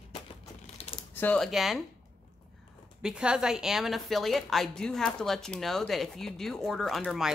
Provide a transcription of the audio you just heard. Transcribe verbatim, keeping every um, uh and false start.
So again, because I am an affiliate, I do have to let you know that if you do order under my